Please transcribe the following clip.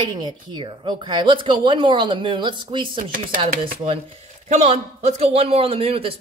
It here. Okay, let's go one more on the moon. Let's squeeze some juice out of this one. Come on, let's go one more on the moon with this.